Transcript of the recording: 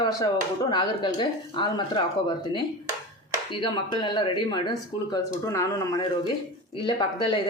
ವರ್ಷ ಹೋಗ್ಬಿಟ್ಟು ನಾಗರಕಲ್ಗೆ ಹಾಲು ಮಾತ್ರ ಹಾಕೋ ಬರ್ತೀನಿ. ಈಗ ಮಕ್ಕಳನ್ನೆಲ್ಲ ರೆಡಿ ಮಾಡಿ ಸ್ಕೂಲ್ ಕಳಿಸ್ಬಿಟ್ಟು ನಾನು ನಮ್ಮ ಮನೆಯವ್ರು ಹೋಗಿ ಇಲ್ಲೇ ಪಕ್ಕದಲ್ಲೇ ಇದೆ.